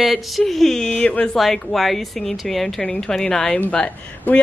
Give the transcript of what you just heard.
Which he was like, why are you singing to me? I'm turning 29. But we